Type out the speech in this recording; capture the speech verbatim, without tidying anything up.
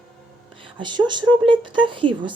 А що ж роблять птахи?